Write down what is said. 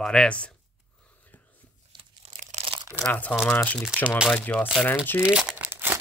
Alvarez. Hát, ha a második csomag adja a szerencsét.